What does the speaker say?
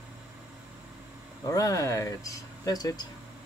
Alright, that's it.